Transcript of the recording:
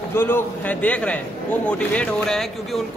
जो लोग हैं देख रहे हैं वो मोटिवेट हो रहे हैं, क्योंकि उनको।